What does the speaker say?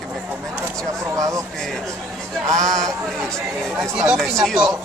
Que me comentan, se ha probado que ha establecido.